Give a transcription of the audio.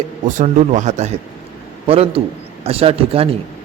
ओसंडून वाहत आहेत. परंतु अशा ठिकाणी.